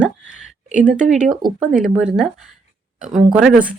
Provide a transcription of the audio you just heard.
ഇന്നത്തെ വീഡിയോ ഉപ്പ നിലമ്പൂരിന്ന് കുറേ ദിവസത്തെ.